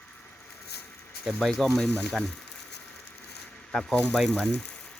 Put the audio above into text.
แต่ใบก็ไม่เหมือนกัน ตะคองใบเหมือน